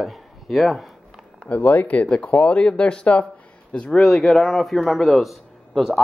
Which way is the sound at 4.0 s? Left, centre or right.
Centre.